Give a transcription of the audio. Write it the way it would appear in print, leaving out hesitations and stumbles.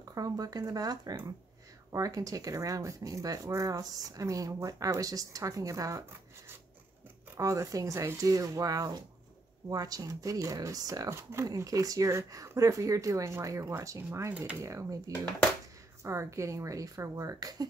Chromebook in the bathroom, or I can take it around with me, but where else? I mean, what I was just talking about all the things I do while watching videos, so in case you're, whatever you're doing while you're watching my video, maybe you are getting ready for work.